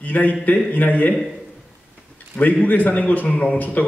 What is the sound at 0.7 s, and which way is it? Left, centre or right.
Speech, left.